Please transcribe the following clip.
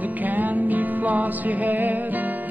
The candy floss your head.